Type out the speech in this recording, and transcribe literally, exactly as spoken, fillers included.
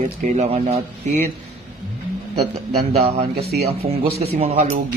Kailangan natin dandahan kasi ang fungus kasi mga kalugi.